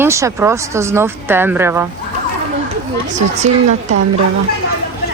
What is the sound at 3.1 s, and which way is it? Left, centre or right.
Speech, right.